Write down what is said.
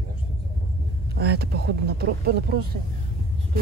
А это, походу, на простынь.